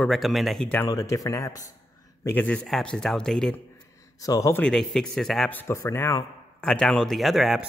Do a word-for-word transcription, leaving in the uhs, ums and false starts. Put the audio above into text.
Recommend that he download a different apps because this apps is outdated. So hopefully they fix this apps, but for now, I download the other apps.